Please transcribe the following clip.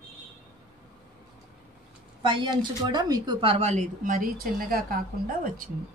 పై అంచు కూడా మీకు పర్వాలేదు, మరీ చిన్నగా కాకుండా వచ్చింది.